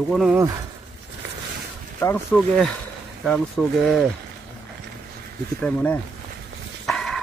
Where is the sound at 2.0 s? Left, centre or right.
Centre.